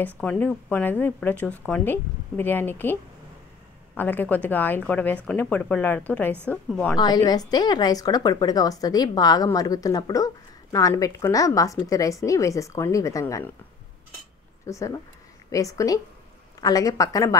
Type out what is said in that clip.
వేసుకోండి. ఉప్పు అనేది ఇప్పుడే చూసుకోండి బిర్యానీకి. అలాగే కొద్దిగా ఆయిల్ కూడా వేసుకోండి. పొడి పొడిలాడుతూ రైస్ బాగుంటుంది. ఆయిల్ వేస్తే రైస్ కూడా పొడి పొడిగా వస్తుంది. బాగా మరుగుతున్నప్పుడు నానబెట్టుకున్న బాస్మతి రైస్ని వేసేసుకోండి ఈ విధంగానే. చూసారు, వేసుకుని అలాగే పక్కన.